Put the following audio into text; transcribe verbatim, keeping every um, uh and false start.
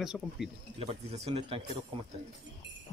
Eso compite. ¿La participación de extranjeros cómo está?